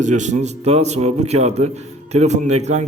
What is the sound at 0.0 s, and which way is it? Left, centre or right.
Speech, right.